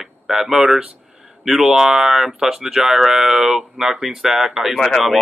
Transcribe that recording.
Bad motors, noodle arms, touching the gyro, not a clean stack, not using the gummies.